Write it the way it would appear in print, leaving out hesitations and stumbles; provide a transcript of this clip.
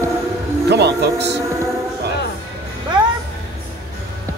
Come on, folks. Burp.